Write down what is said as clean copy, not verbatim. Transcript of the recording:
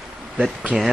That can.